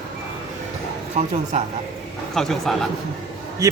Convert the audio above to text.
เข้าช่วงสาระ เข้าช่วงสาระ